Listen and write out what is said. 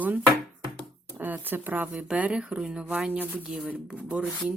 Це правий берег, руйнування будівель. Бородін.